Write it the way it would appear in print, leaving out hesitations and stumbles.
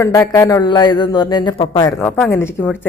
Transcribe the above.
ഉണ്ടാക്കാനുള്ള ഇതെന്ന് പറഞ്ഞു കഴിഞ്ഞാൽ പപ്പായിരുന്നു. അപ്പം അങ്ങനെ ഇരിക്കുമ്പോഴത്തേക്ക്.